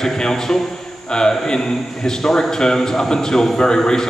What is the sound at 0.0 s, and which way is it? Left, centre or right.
A man's voice, centre.